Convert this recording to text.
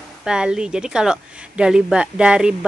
Bali. Jadi kalau dari